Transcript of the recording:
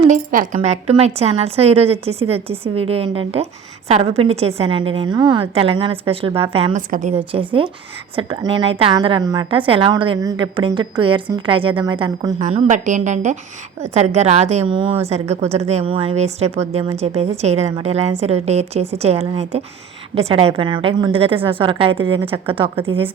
అండి, welcome back to my channel. So ఈరోజు వచ్చేసి ఇది వచ్చేసి వీడియో ఏంటంటే సర్వపిండి చేశానండి నేను. తెలంగాణ స్పెషల్ బాగా ఫేమస్ కదా ఇది వచ్చేసి. సో నేనైతే ఆంధ్ర అనమాట. సో ఎలా ఉండదు ఏంటంటే ఎప్పటి నుంచో 2 years నుంచి ట్రై చేద్దాం అయితే అనుకుంటున్నాను. బట్ ఏంటంటే సరిగ్గా రాదేమో, సరిగ్గా కుదరదేమో అని వేస్ట్ అయిపోద్దేమో అని చెప్పేసి చేయలేదన్నమాట. ఎలా అయినా సరే ఈరోజు డేర్ చేసి చేయాలని అయితే డిసైడ్ అయిపోయాను అనమాట. ముందుగా అయితే సొరకాయ అయితే విధంగా చక్కగా తొక్క తీసేసి.